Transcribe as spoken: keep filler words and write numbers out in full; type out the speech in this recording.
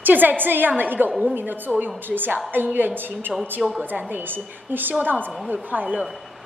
就在这样的一个无明的作用之下，恩怨情仇纠葛在内心，你修道怎么会快乐？